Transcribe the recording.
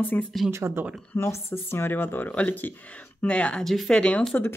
Gente, eu adoro. Nossa senhora, eu adoro. Olha aqui, né, a diferença do que